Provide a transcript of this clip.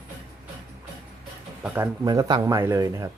ประกันเหมือนกับสั่งใหม่เลยนะครับ